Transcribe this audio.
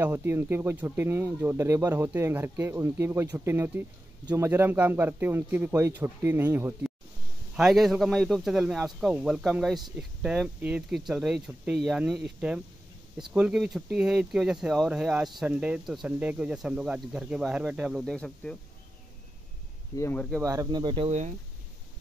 होती है उनकी भी कोई छुट्टी नहीं, जो ड्राइवर होते हैं घर के उनकी भी कोई छुट्टी नहीं होती, जो मजरा में काम करते हैं उनकी भी कोई छुट्टी नहीं होती। Hi guys, welcome my YouTube channel में आप सबका welcome guys. इस टाइम ईद की चल रही छुट्टी, यानी इस टाइम स्कूल की भी छुट्टी है ईद की वजह से, और है आज संडे, तो संडे की वजह से हम लोग आज घर के बाहर बैठे हैं। आप लोग देख सकते हो ये हम घर के बाहर अपने बैठे हुए हैं।